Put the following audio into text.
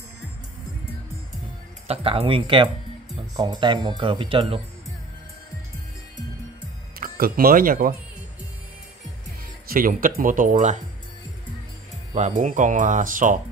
Tất cả nguyên keo, còn tem còn cờ phía trên luôn. Cực mới nha các bác. Sử dụng kích Motorola và 4 con sò.